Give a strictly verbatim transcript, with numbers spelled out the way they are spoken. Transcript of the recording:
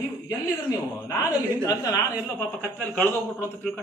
ಎಲ್ಲಿದ್ರು ನೀವು? ನಾನು ಅಲ್ಲಿ ಅಲ್ಲ, ನಾನು ಎಲ್ಲೋ ಪಾಪ ಕತ್ತಲಲ್ಲಿ ಕಳೆದೋಗ್ಬಿಟ್ರು ಅಂತ ತಿಳ್ಕೊಂಡು.